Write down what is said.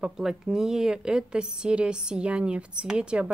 Поплотнее. Это серия «Сияние в цвете».